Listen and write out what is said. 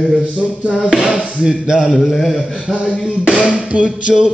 Sometimes I sit down and laugh. How you done put your